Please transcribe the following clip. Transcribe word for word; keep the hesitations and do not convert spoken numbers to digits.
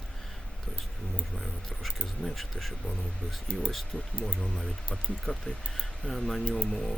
Тобто можна його трошки зменшити, щоб воно без. І ось тут можна навіть потикати е, на ньому.